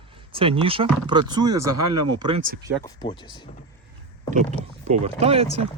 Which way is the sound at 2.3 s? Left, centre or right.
Right.